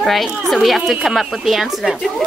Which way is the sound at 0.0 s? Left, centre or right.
Centre.